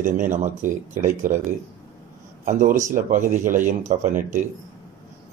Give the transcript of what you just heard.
நமக்கு கிடைக்கிறது. அந்த ஒரு சில பகுதிகளையும் கஃனிட்டு.